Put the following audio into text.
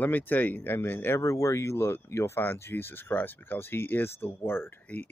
Let me tell you, amen, everywhere you look, you'll find Jesus Christ because he is the Word. He